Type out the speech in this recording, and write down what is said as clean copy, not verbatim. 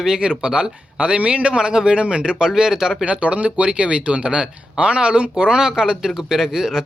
இருப்பதால் அதை மீண்டும் வழங்க வேண்டும் என்று பல்வேறு தரப்பினர் தொடர்ந்து கோரிக்கை வைத்து வந்தனர். ஆனாலும் கொரோனா காலத்திற்கு பிறகு.